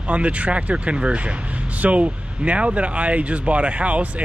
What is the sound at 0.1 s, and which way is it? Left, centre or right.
Speech, right.